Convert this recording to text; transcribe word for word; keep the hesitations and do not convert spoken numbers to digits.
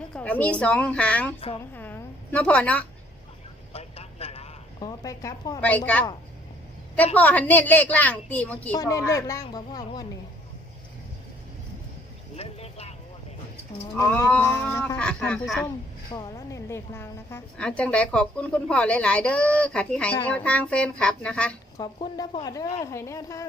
แล้วมีสองหาง สองหาง เนาะพ่อเนาะ อ๋อไปกลับพ่อ ไปกลับ แต่พ่อหันเน้นเลขล่างตีเมื่อกี้ พ่อเน้นเลขล่างบ่พ่องวดนี้ เล่นเลขล่างงวดนี้ อ๋อเน้นเลขล่างนะคะ ค่ะ ท่านผู้ชมพ่อแล้วเน้นเลขล่างนะคะ เอาจังไดขอบคุณคุณพ่อหลาย ๆ เด้อค่ะ ที่ให้แนวทางแฟนคลับนะคะ ขอบคุณเด้อพ่อเด้อให้แนวทาง